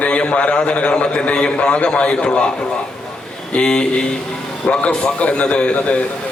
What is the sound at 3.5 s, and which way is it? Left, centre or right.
A man's voice, centre.